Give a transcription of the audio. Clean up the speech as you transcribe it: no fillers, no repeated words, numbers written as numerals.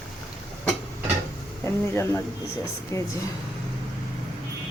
এমনি রান্না দিতেছি আজকে যে।